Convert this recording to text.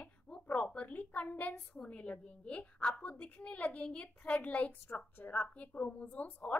वो properly condense होने लगेंगे, आपको दिखने लगेंगे thread like structure आपके क्रोमोसोम्स और।